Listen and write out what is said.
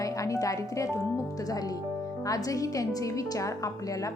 आणि दारिद्र्यातून मुक्त झाले. आजही त्यांचे विचार आपल्याला.